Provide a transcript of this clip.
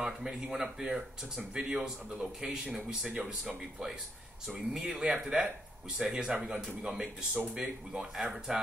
Committee. He went up there, took some videos of the location, and we said, yo, this is gonna be a place. So immediately after that, we said, here's how we're gonna do. We're gonna make this so big. We're gonna advertise.